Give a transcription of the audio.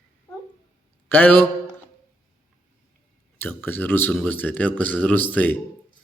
काय हो? ते कसं रुसून बसतंय, ते कसं रुसतंय.